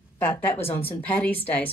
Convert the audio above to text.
But that was on St. Paddy's Day.